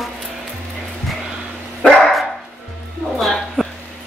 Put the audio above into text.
What?